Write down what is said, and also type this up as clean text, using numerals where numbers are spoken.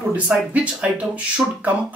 To decide which item should come.